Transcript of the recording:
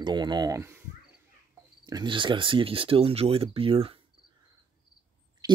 Going on. And you just got to see if you still enjoy the beer.